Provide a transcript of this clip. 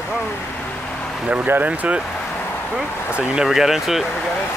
Never got into it? Hmm? I said you never got into it?